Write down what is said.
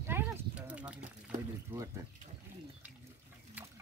ওই।